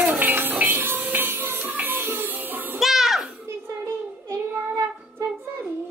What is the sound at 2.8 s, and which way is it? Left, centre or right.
Music, centre.